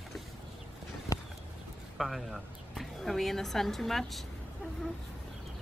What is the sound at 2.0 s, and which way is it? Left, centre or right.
A woman's voice, centre.